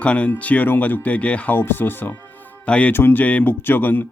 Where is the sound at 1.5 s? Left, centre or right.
Left.